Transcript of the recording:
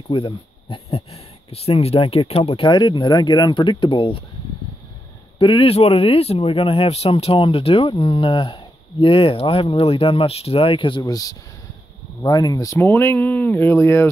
With them, because things don't get complicated and they don't get unpredictable. But it is what it is, and we're going to have some time to do it. And yeah, I haven't really done much today because it was raining this morning, early hours.